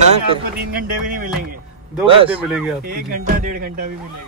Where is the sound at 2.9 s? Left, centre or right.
Right.